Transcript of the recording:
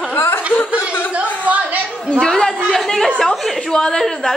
你就像今天那个小品说的似的，咱。